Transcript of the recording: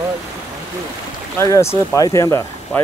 那个是白天的，白。